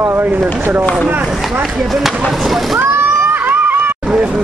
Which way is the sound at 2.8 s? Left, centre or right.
Right.